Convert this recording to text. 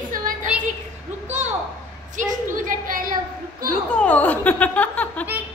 6 1 6, रुको। 6 2 12, रुको। रुको।